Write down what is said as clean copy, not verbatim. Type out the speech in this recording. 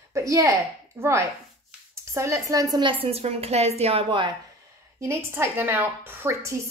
But yeah, right. So let's learn some lessons from Claire's DIY. You need to take them out pretty